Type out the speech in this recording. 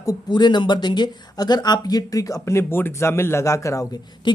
आपको पूरे नंबर देंगे अगर आप ये ट्रिक अपने बोर्ड एग्जाम में लगा कर आओगे, ठीक।